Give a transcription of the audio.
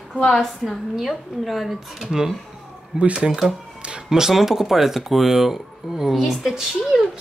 Классно, мне нравится. Ну, быстренько. Потому что мы покупали такую. Есть точилки.